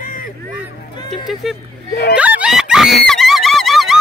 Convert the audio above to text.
Dip, dip, dip. Go, Jack! Go, go, go, go, go!